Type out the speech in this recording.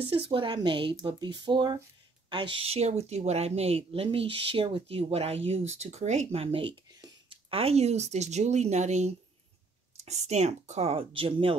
This is what I made, but before I share with you what I made, let me share with you what I used to create my make. I used this Julie Nutting stamp called Jamilla.